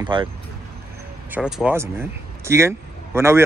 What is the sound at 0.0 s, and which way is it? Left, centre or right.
Speech, centre.